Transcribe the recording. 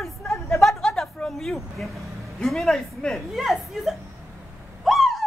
Smell the bad odor from you. You mean I smell? Yes, you said.